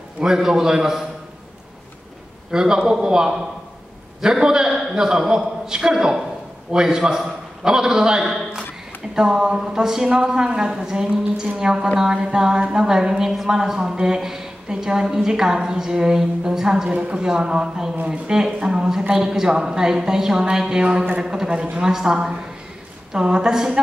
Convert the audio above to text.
おめでとうございます。豊川高校は全校で皆さんをしっかりと応援します。頑張ってください。今年の3月12日に行われた名古屋ウィメンズマラソンで、一応2時間21分36秒のタイムで世界陸上の代表内定をいただくことができました。私が